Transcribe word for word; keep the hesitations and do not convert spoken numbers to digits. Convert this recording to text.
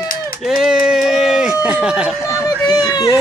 Yay!